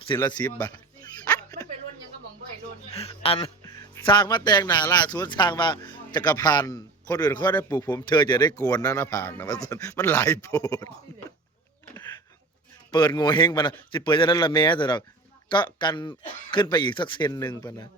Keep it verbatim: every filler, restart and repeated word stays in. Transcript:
เส้นละสิบบาท มันไปรุ่นยังก็มองบ่ให้รุ่น อันสร้างมาแต่งหน้าล่าสุดสร้างมาจักรพันธ์คนอื่นเขาได้ปลูกผมเธอจะได้โกนนะหน้าผากนะว่าซั่นมันหลายโพด เปิดโงเฮงมานะจะเปิดจะนั้นละแม่แต่เราก็กันขึ้นไปอีกสักเซนหนึ่งปะนะ